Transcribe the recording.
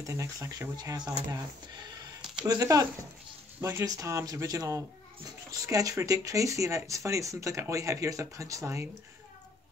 The next lecture, which has all that. It was about, well, here's Tom's original sketch for Dick Tracy, and it's funny, it seems like all we have here is a punchline.